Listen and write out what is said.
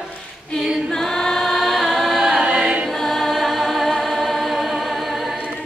In my life.